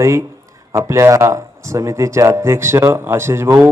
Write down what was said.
आपल्या समितीचे अध्यक्ष आशिष भाऊ.